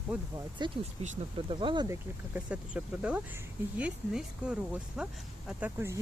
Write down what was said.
По 20, успішно продавала, декілька касет вже продала. Є низькоросла, а також є.